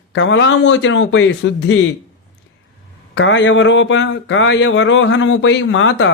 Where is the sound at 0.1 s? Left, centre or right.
Left.